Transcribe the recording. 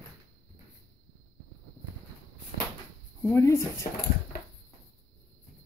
What is it?